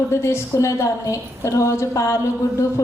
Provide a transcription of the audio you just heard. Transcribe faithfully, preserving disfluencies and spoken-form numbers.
Food తీసుకునేదాన్ని. రోజు పాలు, గుడ్డు.